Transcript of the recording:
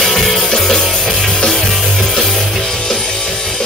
(no speech)